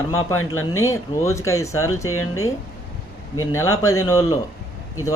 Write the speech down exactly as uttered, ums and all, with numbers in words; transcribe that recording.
మర్మా పాయింట్లన్నీ రోజుకి ఐదు సార్లు చేయండి. మీరు నెల పదిహేను రోజుల్లో ఇది.